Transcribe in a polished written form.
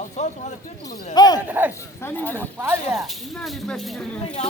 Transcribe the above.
சோத்து அதை தீர்த்து. ஏய், சனி. பாவியா. என்ன நீ பேசுகிறீங்க?